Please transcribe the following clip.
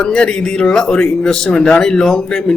രീതിയിലുള്ള ഒരു ഇൻവെസ്റ്റ്മെന്റ് ആണ് ഈ ലോങ് ടേം.